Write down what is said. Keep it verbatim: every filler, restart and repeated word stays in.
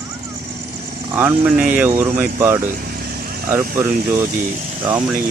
ஆன்மநேய ஒருமைப்பாடு அருட்பெருஞ்சோதி ராமலிங்க.